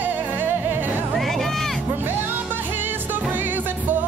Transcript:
Remember, he's the reason for.